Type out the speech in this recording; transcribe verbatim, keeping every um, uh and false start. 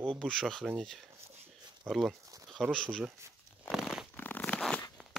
Будешь охранять. Арлан, хорош уже.